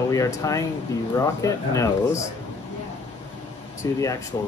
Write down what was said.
We are tying the Rockit nose to the actual